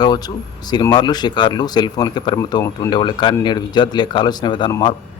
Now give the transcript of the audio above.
కావచ్చు, సినిమాలు, షికార్లు, సెల్ ఫోన్లకే పరిమితం అవుతుండేవాళ్ళు. కానీ నేడు విద్యార్థుల యొక్క ఆలోచన విధానం మార్పు.